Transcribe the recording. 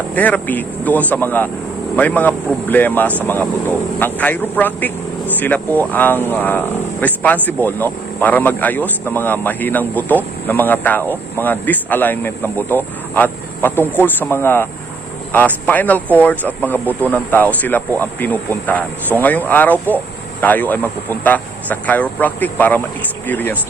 Therapy doon sa mga may mga problema sa mga buto. Ang chiropractic, sila po ang responsible, no, para mag-ayos ng mga mahinang buto ng mga tao, mga disalignment ng buto, at patungkol sa mga spinal cords at mga buto ng tao, sila po ang pinupuntahan. So ngayong araw po, tayo ay magpupunta sa chiropractic para ma-experience.